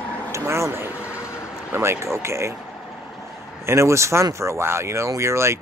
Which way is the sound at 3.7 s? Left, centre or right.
Right.